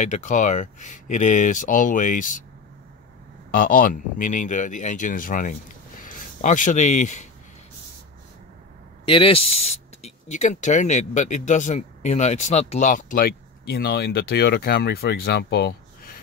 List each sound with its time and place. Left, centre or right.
0.0 s speech: left
3.5 s speech: left
9.0 s speech: left